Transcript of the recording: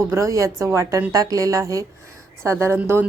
खोबरं याचं वाटण टाकलेलं आहे. साधारण 2.